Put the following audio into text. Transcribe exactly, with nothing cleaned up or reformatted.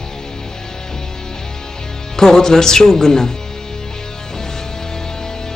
Փողդ վերցրու ու գնա։